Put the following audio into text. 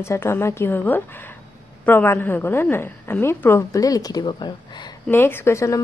এনচাৰটো আমাৰ কি হৈ গ'ল? প্ৰমাণ হৈ গ'ল, হয় নাই? আমি প্ৰুফ বুলি লিখি দিব পাৰোঁ। Next question number.